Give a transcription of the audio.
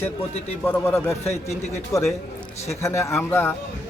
প্রতিটি বড় বড় ব্যবসায়ী সিন্ডিকেট করে, সেখানে আমরা।